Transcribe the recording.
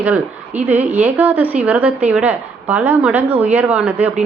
இது ஏகாதசி விரதத்தை விட பல மடங்கு உயர்வானது அப்படின்னு.